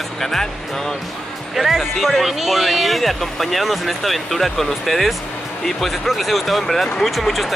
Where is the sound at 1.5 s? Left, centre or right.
Centre.